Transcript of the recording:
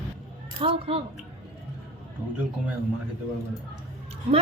খাও খাও। টক জল কমে যাবে, মা খেতে পারবে না।